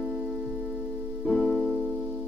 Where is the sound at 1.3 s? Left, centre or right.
Centre.